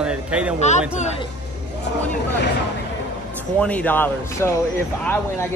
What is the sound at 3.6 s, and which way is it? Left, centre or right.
Speech, centre.